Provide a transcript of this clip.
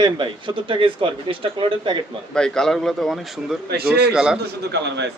ভাই 70 টাকা square feet, stock লটের প্যাকেট মাল। ভাই, কালারগুলো তো অনেক সুন্দর, জোস ভাই, সেই কালার। সুন্দর সুন্দর কালার ভাই।